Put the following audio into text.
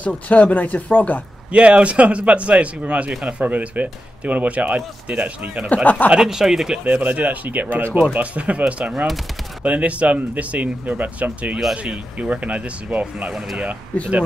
Sort of Terminator Frogger. Yeah, I was about to say, it reminds me of kind of Frogger, this bit. Do you want to watch out? I did actually kind of... I didn't show you the clip there, but I did actually get run over by the bus for the first time round. But then this scene you're about to jump to, you'll recognise this as well from like one of the This is one